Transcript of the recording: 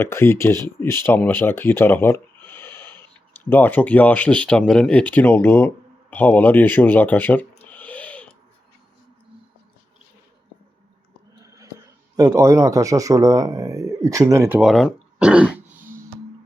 Kıyı İstanbul mesela kıyı taraflar daha çok yağışlı sistemlerin etkin olduğu havalar yaşıyoruz arkadaşlar. Evet, ayın arkadaşlar şöyle 3'ünden itibaren.